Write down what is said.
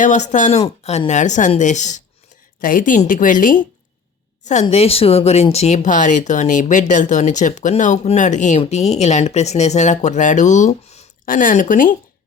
వస్తాను అన్నాడు సందేశ్. రైతు ఇంటికి వెళ్ళి సందేశ్ గురించి భార్యతోని బిడ్డలతోని చెప్పుకొని నవ్వుకున్నాడు. ఏమిటి ఇలాంటి ప్రశ్నలు వేశాడు ఆ కుర్రాడు అని అనుకుని.